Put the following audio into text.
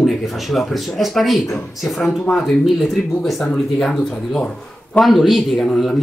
Che faceva pressione, è sparito, si è frantumato in mille tribù che stanno litigando tra di loro. Quando litigano nella